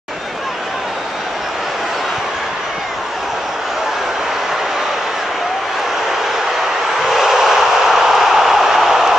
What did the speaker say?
(no speech)